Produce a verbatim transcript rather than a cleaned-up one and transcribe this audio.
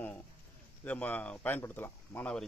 இதை பயன்படுத்தலாம் மானாவாரி.